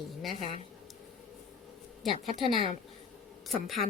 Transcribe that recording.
นะคะ อยากพัฒนา สัมพันธ์